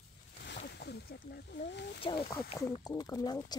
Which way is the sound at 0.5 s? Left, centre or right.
Left.